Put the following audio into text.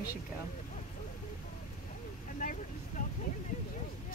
We should go. And they were just.